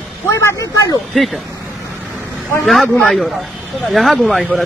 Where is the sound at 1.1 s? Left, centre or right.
Centre.